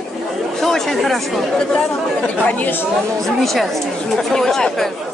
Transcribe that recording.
Все очень хорошо. Конечно, ну, замечательно. Все очень хорошо.